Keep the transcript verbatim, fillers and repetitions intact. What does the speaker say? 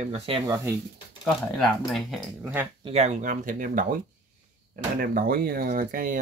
Em là xem rồi thì có thể làm cái này ha, nó ra nguồn âm thì anh em đổi, anh em đổi cái.